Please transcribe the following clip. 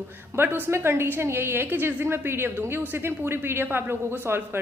But उसमें condition यही है कि जिस दिन मैं पीडीएफ दूंगी उसी दिन पूरी पीडीएफ आप लोगों को सॉल्व कर।